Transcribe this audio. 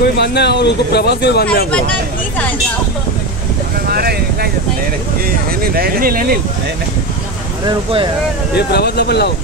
भी बांधना है और उसको प्रभास को भी बांधना है आपको। अनिल, अनिल। अरे रुको यार। ये प्रभासला पण लाव।